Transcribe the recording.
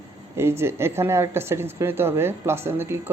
এই যে এখানে আরেকটা সেটিংস করে নিতে হবে, প্লাসের মধ্যে ক্লিক।